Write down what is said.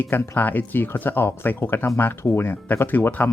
กันพลา SG เขาจะออกไซโคกันดั้ม Mark II เนี่ย แต่ก็ถือว่าทำ